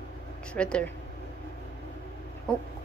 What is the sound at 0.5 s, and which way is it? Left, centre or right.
Speech, centre.